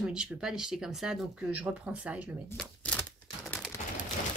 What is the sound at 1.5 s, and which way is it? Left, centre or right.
Speech, centre.